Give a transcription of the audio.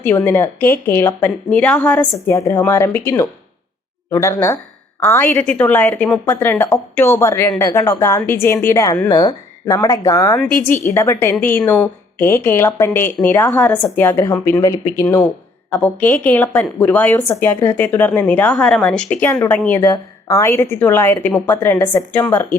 1-ന് K Kelappan നിരാഹാര സത്യാഗ്രഹം ആരംഭിക്കുന്നു. തുടർന്ന് 1932 ഒക്ടോബർ 2, കണ്ടോ, ഗാന്ധി ജയന്തിയുടെ അന്ന് നമ്മുടെ ഗാന്ധിജി ഇടപെട്ട് എന്ത് ചെയ്യുന്നു? കെ കേളപ്പന്റെ നിരാഹാര സത്യാഗ്രഹം പിൻവലിപ്പിക്കുന്നു. അപ്പോൾ കെ കേളപ്പൻ ഗുരുവായൂർ സത്യാഗ്രഹത്തെ തുടർന്ന് നിരാഹാരം അനുഷ്ഠിക്കാൻ തുടങ്ങിയത് 1932 സെപ്റ്റംബർ.